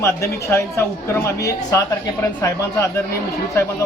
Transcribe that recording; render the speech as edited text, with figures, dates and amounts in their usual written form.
माध्यमिक शाळेचा उपक्रम आम्ही 6 तारखेपर्यंत साहेबांचा, आदरणीय मुश्रीफ साहेबांचा.